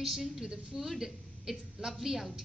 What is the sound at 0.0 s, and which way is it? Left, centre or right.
A woman's voice, centre.